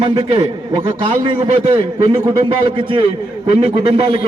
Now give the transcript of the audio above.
మందికి ఒక కాలనీకి పోతే కొన్ని కుటుంబాలకు ఇచ్చి కొన్ని కుటుంబాలకి.